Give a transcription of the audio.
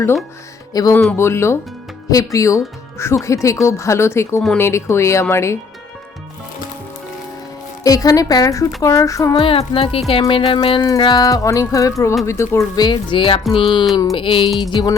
এবং বলল, হে প্রিয়, সুখে থেকো, ভালো থেকো, মনে রেখো এ আমারে। এখানে প্যারাশুট করার সময় আপনাকে ক্যামেরাম্যানরা অনেকভাবে প্রভাবিত করবে যে আপনি এই জীবনে।